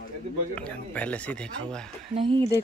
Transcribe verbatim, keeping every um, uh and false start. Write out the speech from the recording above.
पहले से ही देखा हुआ है। नहीं देख।